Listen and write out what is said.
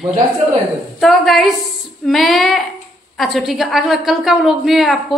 मजाक चल रहा है। तो गाइस मैं अच्छा ठीक है, अगला कल का व्लॉग में आपको।